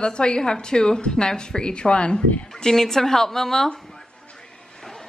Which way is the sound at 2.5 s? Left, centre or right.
Centre.